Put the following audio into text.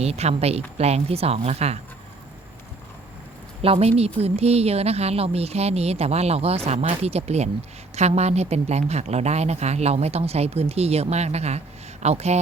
ทำไปอีกแปลงที่2แล้วค่ะ เราไม่มีพื้นที่เยอะนะคะ เรามีแค่นี้แต่ว่าเราก็สามารถที่จะเปลี่ยนข้างบ้านให้เป็นแปลงผักเราได้นะคะ เราไม่ต้องใช้พื้นที่เยอะมากนะคะ เอาแค่